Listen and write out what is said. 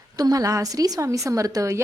तुम्हाला श्री स्वामी समर्थ.